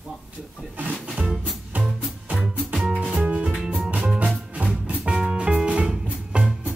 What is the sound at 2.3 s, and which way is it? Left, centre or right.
Music, right.